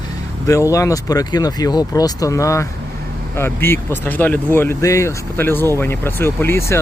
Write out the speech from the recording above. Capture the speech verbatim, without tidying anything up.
Деу Ланос перекинув його просто на е, бік. Постраждалі двоє людей, шпиталізовані. Працює поліція.